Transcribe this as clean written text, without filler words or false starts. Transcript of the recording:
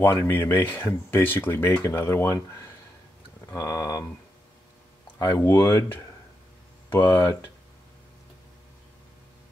Wanted me to basically make another one. I would, but